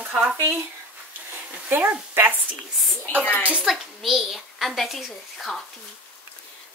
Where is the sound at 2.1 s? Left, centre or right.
Right.